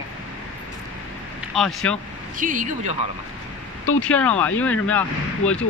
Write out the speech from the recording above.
啊，行，贴一个不就好了吗？都贴上吧，因为什么呀？我就。